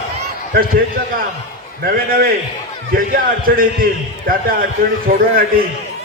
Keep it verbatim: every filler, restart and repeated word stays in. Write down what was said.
तर स्टेजचं काम नवे नवे जे जे अडचणी येतील त्या त्या अडचणी सोडवण्यासाठी.